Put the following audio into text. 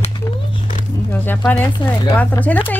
Entonces ya parece de 4. Siéntate.